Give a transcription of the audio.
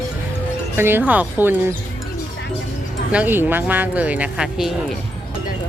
วันนี้ขอบคุณ น้องอิงมาก ๆ เลยนะคะที่